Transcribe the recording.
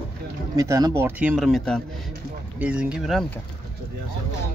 Metani bor, temir metan. Benzinga yurarmikan?